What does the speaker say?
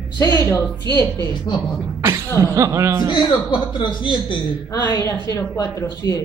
07. No. 047. Ah, era 047.